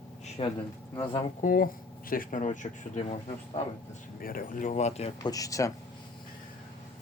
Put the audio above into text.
Ще один на замку. Цей шнурочок сюди можна вставити, собі регулювати, як хочеться.